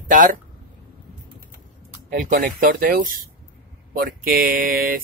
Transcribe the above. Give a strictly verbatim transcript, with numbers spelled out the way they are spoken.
El conector Deutz, porque